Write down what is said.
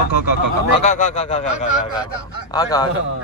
あかんあかんあかんあかんあかんあかんあかんあかんあかんあかん。